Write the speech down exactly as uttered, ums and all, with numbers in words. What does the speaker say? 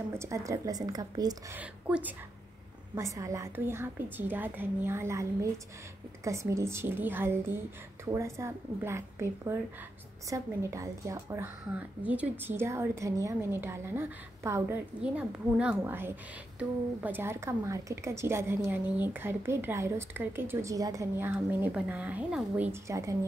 चम्मच अदरक लहसुन का पेस्ट, कुछ मसाला। तो यहाँ पे जीरा, धनिया, लाल मिर्च, कश्मीरी चिली, हल्दी, थोड़ा सा ब्लैक पेपर सब मैंने डाल दिया। और हाँ, ये जो जीरा और धनिया मैंने डाला ना पाउडर, ये ना भुना हुआ है, तो बाज़ार का मार्केट का जीरा धनिया नहीं है, घर पे ड्राई रोस्ट करके जो जीरा धनिया हम मैंने बनाया है ना, वही जीरा धनिया।